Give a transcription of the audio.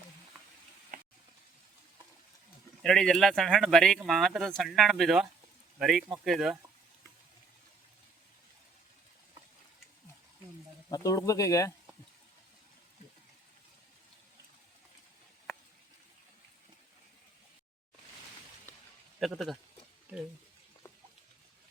ನೋಡಿ, ಇದೆಲ್ಲ ಸಣ್ಣ ಸಣ್ಣ ಬರೀಕ್ ಮಾತ್ರ, ಸಣ್ಣ ಅಣಬು ಇದು, ಬರೀಕ್ ಮೊಕ್ಕ ಇದು. ಮತ್ತೆ ಹುಡುಕ್ಬೇಕು ಈಗ. ತಕ ತಕ.